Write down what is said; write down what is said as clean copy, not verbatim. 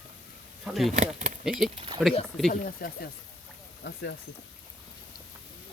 কি? এই এই, ওটা কি? এটা কি? আছে আছে আছে আছে আছে।